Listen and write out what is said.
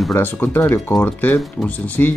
Brazo contrario, corte, un sencillo.